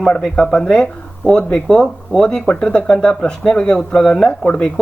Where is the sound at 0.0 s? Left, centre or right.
Centre.